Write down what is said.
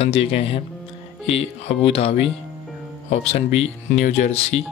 दिए गए हैं। A Abu Dhabi, option B New Jersey,